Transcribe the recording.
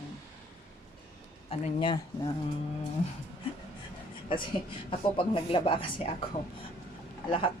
Ano niya, ng kasi ako pag naglaba kasi ako, lahat.